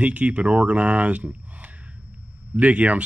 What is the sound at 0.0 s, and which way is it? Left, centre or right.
Speech, right.